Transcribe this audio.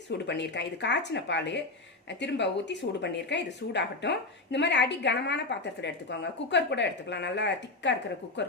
சூடு பண்ணியிருக்கேன். இது காய்ச்சின பால் திரும்ப ஊற்றி சூடு பண்ணியிருக்கேன். இது சூடாகட்டும். இந்த மாதிரி அடி கனமான பாத்திரத்தில் எடுத்துக்கோங்க. குக்கர் கூட எடுத்துக்கலாம். நல்லா திக்காக இருக்கிற குக்கர்.